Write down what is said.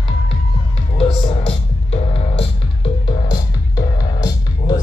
Listen.